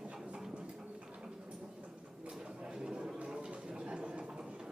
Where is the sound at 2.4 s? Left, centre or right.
Right.